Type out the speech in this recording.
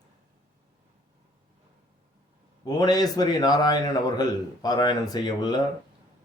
புவனேஸ்வரி நாராயணன் அவர்கள் பாராயணம் செய்ய உள்ளார்.